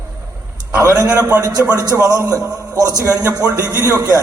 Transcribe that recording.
അവരങ്ങനെ പഠിച്ച് പഠിച്ച് വളർന്ന് കുറച്ച് കഴിഞ്ഞപ്പോൾ ഡിഗ്രിയൊക്കെ ആയി.